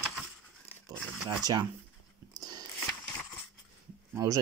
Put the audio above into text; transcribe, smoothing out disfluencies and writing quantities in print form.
Boże bracia. Małżeństwo.